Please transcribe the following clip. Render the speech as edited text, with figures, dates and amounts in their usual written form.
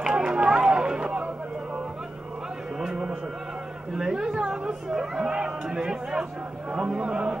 Τι λέει; Τι λέει; Εγώ μιλώ με τον.